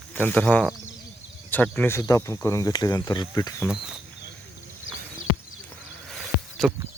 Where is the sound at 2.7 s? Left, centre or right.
Left.